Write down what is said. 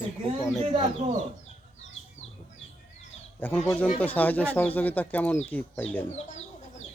খুব অনেক ভালো। এখন পর্যন্ত সাহায্য সহযোগিতা কেমন কি পাইলেন?